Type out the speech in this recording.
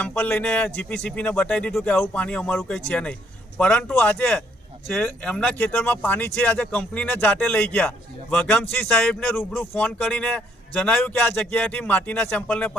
Sample લઈને જીપીસીબીને બતાવી દીધું કે આવું પાણી અમારું કંઈ છે નહીં. પરંતુ આજે છે એમના ખેતરમાં પાણી છે, આજે કંપનીને જાતે લઈ ગયા. વઘામસિંહ સાહેબને રૂબરૂ ફોન કરીને જણાવ્યું કે આ જગ્યાએથી માટીના સેમ્પલને.